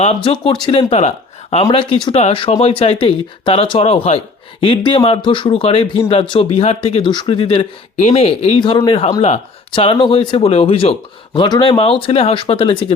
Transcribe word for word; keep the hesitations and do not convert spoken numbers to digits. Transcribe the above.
মাপজোক করছিলেন তারা। আমরা কিছুটা সময় চাইতেই তারা চড়াও হয়, ইট দিয়ে মারধর শুরু করে। ভিন রাজ্য বিহার থেকে দুষ্কৃতীদের এনে এই ধরনের হামলা চালানো হয়েছে বলে অভিযোগ। ঘটনায় মা ও ছেলে হাসপাতালে চিকিৎসা।